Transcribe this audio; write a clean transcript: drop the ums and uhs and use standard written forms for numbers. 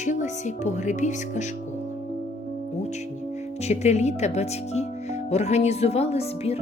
Вчилася й Погребівська школа. Учні, вчителі та батьки організували збір.